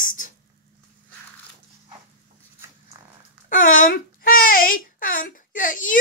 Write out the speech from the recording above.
Hey, you.